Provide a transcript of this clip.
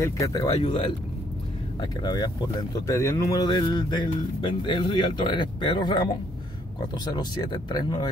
El que te va a ayudar a que la veas por dentro. Te di el número del realtor, eres Pedro Ramón, 407-393.